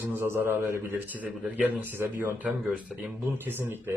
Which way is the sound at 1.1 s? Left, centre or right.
Right.